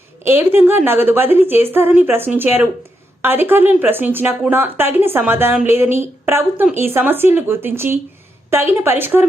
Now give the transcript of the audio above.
ఏ విధంగా నగదు బదిలీ చేస్తారని ప్రశ్నించారు. అధికారులను ప్రశ్నించినా కూడా తగిన సమాధానం లేదని, ప్రభుత్వం ఈ సమస్యలను గుర్తించి తగిన పరిష్కారం.